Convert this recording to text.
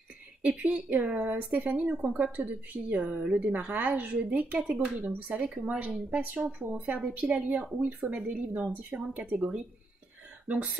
Et puis Stéphanie nous concocte depuis le démarrage des catégories. Donc vous savez que moi j'ai une passion pour faire des piles à lire où il faut mettre des livres dans différentes catégories. Donc ce